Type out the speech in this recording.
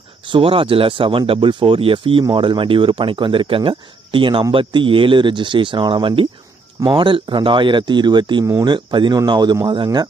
சுவராஜில் 744 FE model வண்டி விற்பனைக்கு வந்திருக்காங்க. TN 57 registration ஆன வண்டி. மாடல் 2023 11வது மாதங்க.